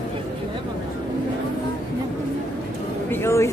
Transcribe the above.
Vị ơi.